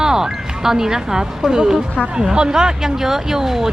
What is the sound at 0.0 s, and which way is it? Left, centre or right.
Speech, centre.